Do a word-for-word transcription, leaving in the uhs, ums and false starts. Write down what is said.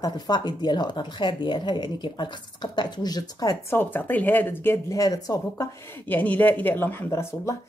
عطات الفائض ديالها وعطات الخير ديالها، يعني كيبقى لك خصك تقطع، توجد، تقاد، تصاوب، تعطي لهذا، تقاد لهذا، تصاوب هكا، يعني لا اله الا الله محمد رسول الله.